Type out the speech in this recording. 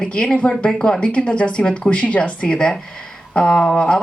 ಅದಕ್ಕೆ ಏನು ಎಫರ್ಟ್ ಬೇಕು ಅದಕ್ಕಿಂತ ಜಾಸ್ತಿ ಇವತ್ತು ಖುಷಿ ಜಾಸ್ತಿ ಇದೆ.